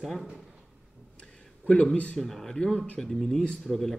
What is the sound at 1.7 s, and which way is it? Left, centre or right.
Speech, left.